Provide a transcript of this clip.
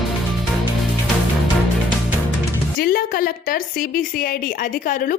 జిల్లా collector, CBCID అధికారులు.